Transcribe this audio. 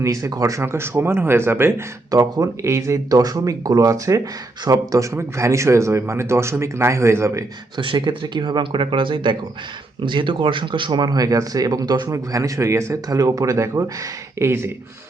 নিচে ঘর সংখ্যা সমান হয়ে যাবে, তখন এই যে দশমিকগুলো আছে সব দশমিক ভ্যানিশ হয়ে যাবে, মানে দশমিক নাই হয়ে যাবে। তো সেক্ষেত্রে কীভাবে অঙ্কটা করা যায় দেখো, যেহেতু ঘর সংখ্যা সমান হয়ে গেছে এবং দশমিক ভ্যানিশ হয়ে গেছে, তাহলে ওপরে দেখো এই যে